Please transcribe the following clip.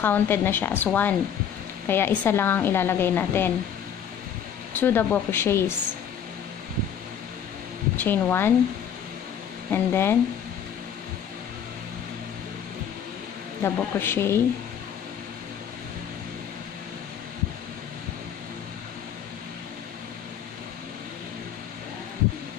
Counted na siya as 1. Kaya isa lang ang ilalagay natin. 2 double crochets. Chain 1 and then double crochet.